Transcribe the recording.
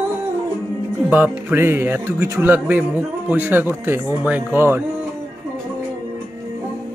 বাপরে, এত কিছু লাগবে মুখ পরিষ্কার করতে, ও মাই গড।